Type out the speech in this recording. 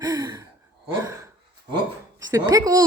Hop hop. hop. İşte pek.